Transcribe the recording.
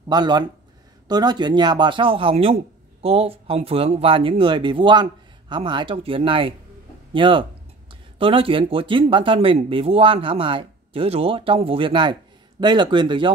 Bàn luận. Tôi nói chuyện nhà bà Sáu Hồng Nhung, cô Hồng Phượng và những người bị vu oan hãm hại trong chuyện này. Nhờ tôi nói chuyện của chính bản thân mình bị vu oan hãm hại, chửi rủa trong vụ việc này. Đây là quyền tự do.